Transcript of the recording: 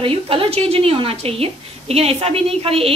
रही हूँ। Colour change नहीं होना चाहिए, लेकिन ऐसा भी नहीं खाली।